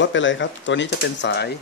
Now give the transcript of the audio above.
รถไปเลยครับ ตัวนี้จะเป็นสาย